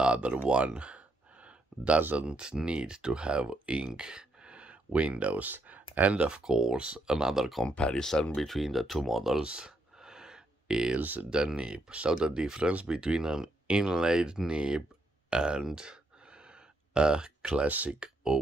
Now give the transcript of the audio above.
Other one doesn't need to have ink windows. And of course, another comparison between the two models is the nib. So the difference between an inlaid nib and a classic.